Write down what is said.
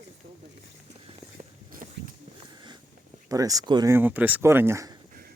Прискорюємо прискорення.